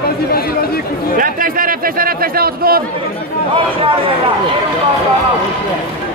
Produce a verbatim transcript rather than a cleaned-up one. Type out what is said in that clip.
Reptesd le, reptesd le, reptesd le, ott tudod!